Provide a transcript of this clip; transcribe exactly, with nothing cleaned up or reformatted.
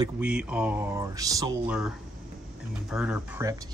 Like we are solar inverter prepped.